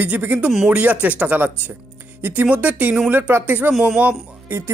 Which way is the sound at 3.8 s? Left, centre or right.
Centre.